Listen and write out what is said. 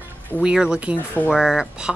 We are looking for